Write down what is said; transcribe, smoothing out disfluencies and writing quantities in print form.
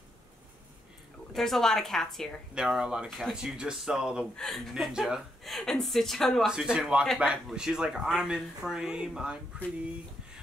There's a lot of cats here. There are a lot of cats. You just saw the ninja. And Suchan walked Suchin walked back. She's like, I'm in frame. I'm pretty.